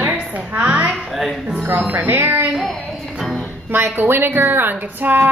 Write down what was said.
Say hi. Hey. His girlfriend Erin. Hey. Michael Wenniger on guitar.